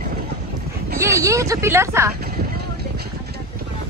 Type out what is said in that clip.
ये जो पिलर था।